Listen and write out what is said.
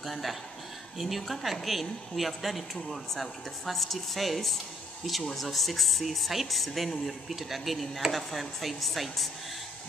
Uganda. In Uganda again, we have done two rolls out. The first phase, which was of 6 sites, then we repeated again in another five sites.